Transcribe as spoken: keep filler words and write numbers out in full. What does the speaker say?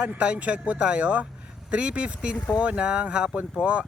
Time check po tayo. three fifteen po ng hapon po.